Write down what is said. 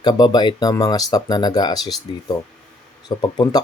Kababait ng mga staff na nag-a-assist dito. So pagpunta